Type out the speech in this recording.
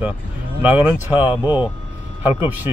나가는 차 뭐 할 것 없이.